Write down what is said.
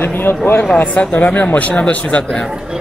میاد. اوه وسط دارم می‌رم، ماشینم داشت می‌زد بهم.